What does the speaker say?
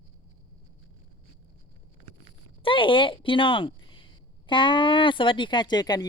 จ๊ะเอ๋พี่น้อง ค่ะ สวัสดีค่ะ เจอกัน